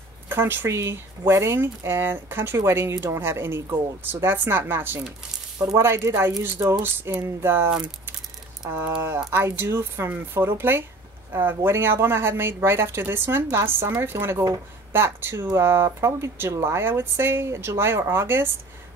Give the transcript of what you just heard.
Country Wedding, and Country Wedding you don't have any gold, so that's not matching. But what I did, I used those in the I Do from Photoplay wedding album I had made right after this one last summer. If you want to go back to probably July, I would say, July or August.